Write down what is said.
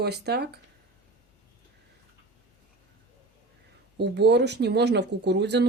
Ось так. У борошні, можна в кукурудзяному.